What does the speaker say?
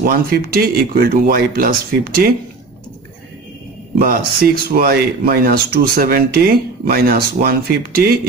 150 equal to y plus 50 বা 6y minus 270 minus 150।